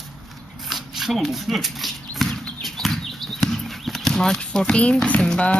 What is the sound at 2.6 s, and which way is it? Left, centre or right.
Clip-clop, centre.